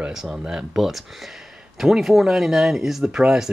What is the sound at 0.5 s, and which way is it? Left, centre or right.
Speech, centre.